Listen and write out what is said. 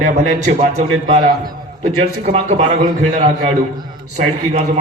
भल्यांचे वाजवलेत 12. तो जर्सी क्रमांक 12 घालून खेळणारा हा खेळाडू साईड किक.